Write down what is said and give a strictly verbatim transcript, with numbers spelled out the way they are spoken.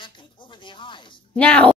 Over the eyes. Now!